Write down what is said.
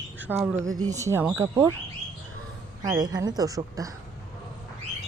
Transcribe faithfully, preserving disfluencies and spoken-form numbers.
সব রোদে দিয়েছি জামা কাপড়, আর এখানে তোষকটা।